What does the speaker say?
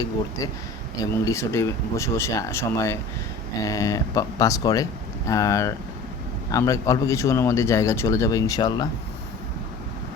ঘুরতে এবং রিসোর্টে বসে বসে সময় পাস করে। আর আমরা অল্প কিছুক্ষণের মধ্যে জায়গা চলে যাবো ইনশাআল্লাহ।